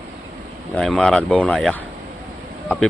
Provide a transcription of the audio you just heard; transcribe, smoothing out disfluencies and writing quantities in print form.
મહારાજ બહુ નાયા. આ.